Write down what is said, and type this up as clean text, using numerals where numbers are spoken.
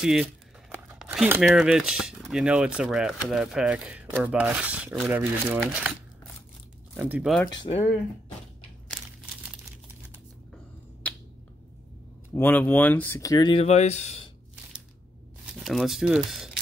See Pete Maravich, you know it's a wrap for that pack or a box or whatever you're doing. Empty box there. One of one security device. And let's do this.